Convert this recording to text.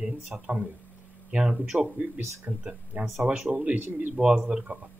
Satamıyor. Yani bu çok büyük bir sıkıntı. Yani savaş olduğu için biz boğazları kapattık.